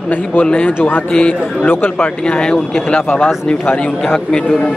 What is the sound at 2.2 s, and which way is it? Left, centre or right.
Speech, centre.